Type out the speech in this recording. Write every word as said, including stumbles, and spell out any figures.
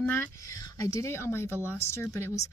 That I did it on my Veloster, but it was